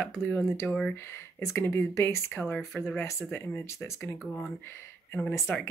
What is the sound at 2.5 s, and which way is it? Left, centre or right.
Speech, centre.